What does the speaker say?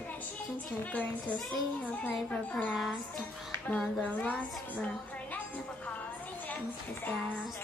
Going to see her paper plaster. Mother was disaster.